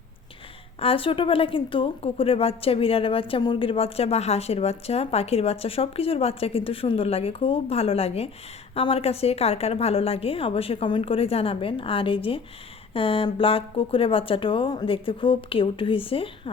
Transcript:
আর ছোটোবেলায় কিন্তু কুকুরের বাচ্চা, বিড়ালের বাচ্চা, মুরগির বাচ্চা বা হাঁসের বাচ্চা, পাখির বাচ্চা, সব কিছুর বাচ্চা কিন্তু সুন্দর লাগে, খুব ভালো লাগে। আমার কাছে কার কার ভালো লাগে অবশ্যই কমেন্ট করে জানাবেন। আর এই যে ব্ল্যাক কুকুরের বাচ্চাটাও দেখতে খুব কিউট হয়েছে।